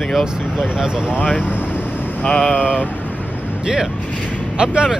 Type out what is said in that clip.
Everything else seems like it has a line. Yeah, I'm kind of